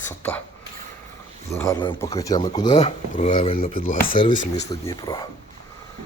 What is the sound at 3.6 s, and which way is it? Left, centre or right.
Speech, left.